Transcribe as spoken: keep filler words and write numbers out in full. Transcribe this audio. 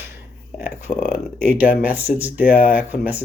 এখন এইটা মেসেজ দেয়া, এখন মেসেজ।